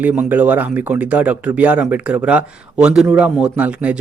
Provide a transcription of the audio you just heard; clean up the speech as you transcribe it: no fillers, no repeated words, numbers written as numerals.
ಮಂಗಳವಾರ ಹಮ್ಮಿಕೊಂಡಿದ್ದ doctor B R Ambedkar ಅವರ 134ನೇ.